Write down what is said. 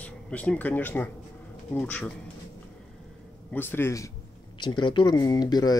Но с ним, конечно, лучше. Быстрее температура набирает.